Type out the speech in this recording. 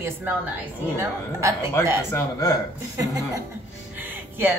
You smell nice, you know? Yeah, I like the sound of that. Yes.